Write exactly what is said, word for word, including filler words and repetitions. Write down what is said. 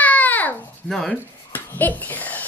No. No. It's.